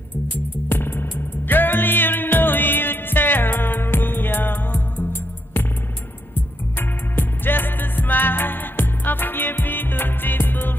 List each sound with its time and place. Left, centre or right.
0.7 s music: left
6.8 s music: left